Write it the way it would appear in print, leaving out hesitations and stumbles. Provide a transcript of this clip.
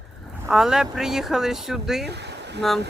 Але приїхали сюди, нам.